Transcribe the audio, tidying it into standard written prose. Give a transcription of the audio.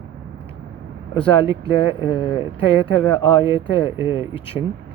Özellikle TYT ve AYT için.